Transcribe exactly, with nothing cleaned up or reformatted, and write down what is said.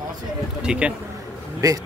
ठीक है। बेहतर।